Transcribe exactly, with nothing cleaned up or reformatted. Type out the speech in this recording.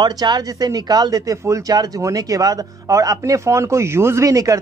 और चार्ज से निकाल देते फुल चार्ज होने के बाद और अपने फ़ोन को यूज़ भी नहीं करते।